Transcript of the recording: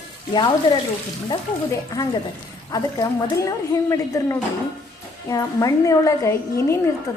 ಯಾವುದರ ರೂಪದಿಂದ ಹೋಗುದೆ ಹಂಗದ. ಅದಕ್ಕೆ ಮೊದಲಿನವ್ರು ಹೆಂಗೆ ಮಾಡಿದ್ರು ನೋಡ್ರಿ, ಮಣ್ಣಿನೊಳಗೆ ಏನೇನು ಇರ್ತದೆ.